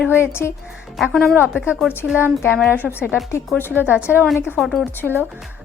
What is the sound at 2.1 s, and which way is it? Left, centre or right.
Speech, left.